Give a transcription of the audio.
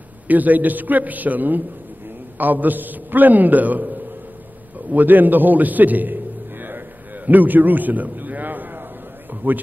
Is a description of the splendor within the holy city, New Jerusalem, which